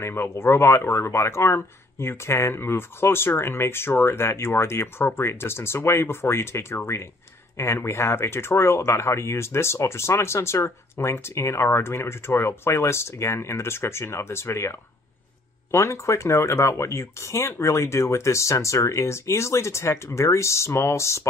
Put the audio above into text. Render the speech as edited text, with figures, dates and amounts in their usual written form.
A mobile robot or a robotic arm, you can move closer and make sure that you are the appropriate distance away before you take your reading. And we have a tutorial about how to use this ultrasonic sensor linked in our Arduino tutorial playlist, again in the description of this video. One quick note about what you can't really do with this sensor is easily detect very small spots.